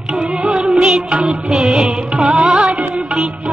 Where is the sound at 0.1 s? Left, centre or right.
Centre.